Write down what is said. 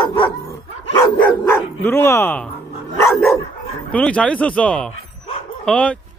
누룽아, 누룽이 잘 있었어. 어?